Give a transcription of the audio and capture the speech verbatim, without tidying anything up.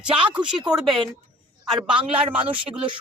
যা খুশি করবেন, আর বাংলার মানুষ সেগুলো।